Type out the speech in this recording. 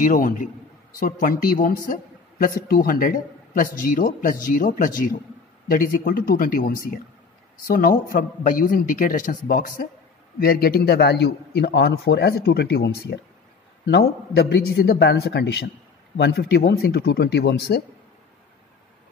0 only. So 20 ohms plus 200 plus 0 plus 0 plus 0, that is equal to 220 ohms here. So now by using decayed resistance box, we are getting the value in arm 4 as 220 ohms here. Now the bridge is in the balanced condition. 150 ohms into 220 ohms.